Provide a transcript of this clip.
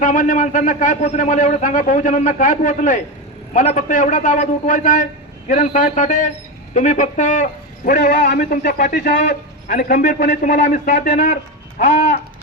सामान्य माणसांना काय पोहोचलंय मला एवढं सांगा, बहुजनांना काय पोहोचलंय? मला फक्त एवढाच आवाज उठवायचा आहे. किरण साहेब साठे, तुम्ही फक्त पुढे व्हा, आम्ही तुमच्या पाठीशी आहोत आणि खंबीरपणे तुम्हाला आम्ही साथ देणार. हा.